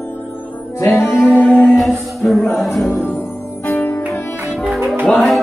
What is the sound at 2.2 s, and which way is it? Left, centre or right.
Music, centre.